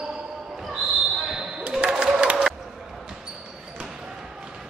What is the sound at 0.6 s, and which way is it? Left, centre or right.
Basketball bounce, centre.